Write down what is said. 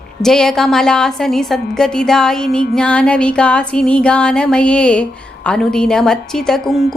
జయ కమలాసని సద్గతిదాయిని జ్ఞాన వికాసిని గానమయే అనుదినమర్చిత.